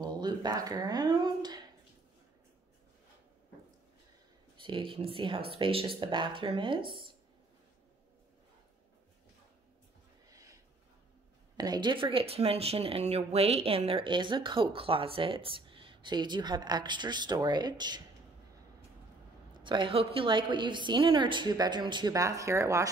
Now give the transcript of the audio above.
We'll loop back around so you can see how spacious the bathroom is. And I did forget to mention, on your way in, there is a coat closet, so you do have extra storage. So I hope you like what you've seen in our 2-bedroom, 2-bath here at Wash.